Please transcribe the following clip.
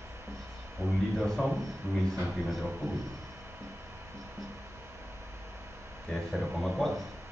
Un litro son 1000 centímetros cúbicos, que es 0,4.